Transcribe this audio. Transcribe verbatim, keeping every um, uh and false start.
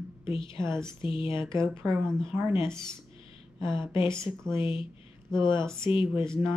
Because the uh, GoPro on the harness, uh, basically little L C was not.